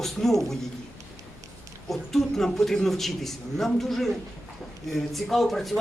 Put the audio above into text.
Основу її. От тут нам потрібно вчитися. Нам дуже цікаво працювати.